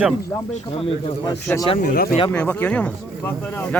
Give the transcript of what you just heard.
Flaş yanmıyor abi, yanmıyor. Bak yanıyor mu?